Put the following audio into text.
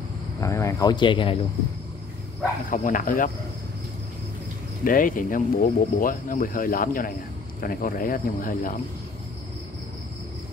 Là mấy bạn khỏi chê cây này luôn, nó không có nở gốc. Đế thì nó bủa bủa bủa, nó bị hơi lõm chỗ này nè, chỗ này có rễ hết nhưng mà hơi lõm.